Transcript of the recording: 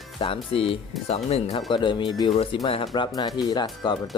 3-4-2-1 ครับก็โดยมีบิลโรซิมาครับรับหน้าที่ลากสกอร์เป็น